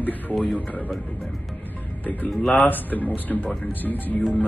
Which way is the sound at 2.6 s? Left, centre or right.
Left.